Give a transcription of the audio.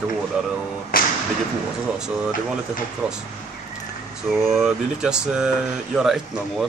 Hårdare och ligger på oss och så. Så det var lite chock för oss. Så vi lyckas göra 1-0 målet.